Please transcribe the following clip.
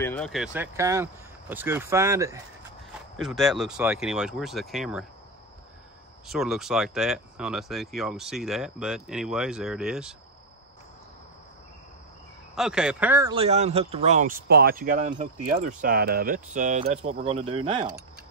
Okay, it's that kind. Let's go find it. Here's what that looks like anyways. Where's the camera? Sort of looks like that. I don't know if y'all can see that, but anyways, there it is. Okay, apparently I unhooked the wrong spot. You got to unhook the other side of it, so that's what we're going to do now.